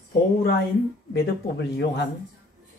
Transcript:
보라인 매듭법을 이용한